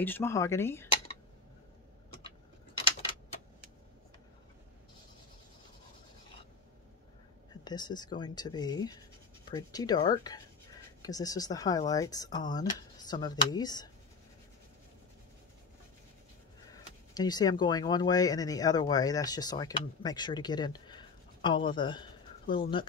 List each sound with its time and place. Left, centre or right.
0.0 s speech: centre
7.6 s speech: centre
17.1 s speech: centre